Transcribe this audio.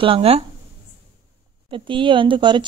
இப்போ தீயை வந்து குறைச்சி.